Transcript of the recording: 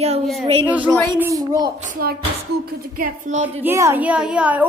Yeah, it was raining rocks. It was raining rocks, like the school could get flooded. Yeah. I